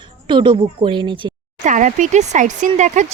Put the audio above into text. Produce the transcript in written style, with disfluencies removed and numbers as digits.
টোটো বুক করে এনেছে। তারাপীঠের সাইট সিন দেখার।